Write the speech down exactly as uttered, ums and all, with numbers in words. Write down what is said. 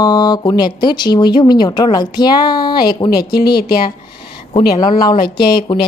Cú nè tứ chỉ mới giúp mình nhỏ cho lợi thia ấy cú nè chỉ li tia cú nè lâu lâu lại chê cú nè.